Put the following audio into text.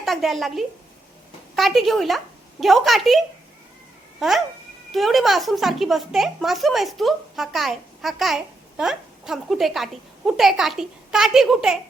ताक द्यायला लागली. काठी घेऊ हिला, घेऊ काठी. हा, तू एवढी मासूम सारखी बसते, मासूम आहेस तू. हा काय, हा काय? हा थांब, कुठे काठी, कुठे काठी, काठी कुठे?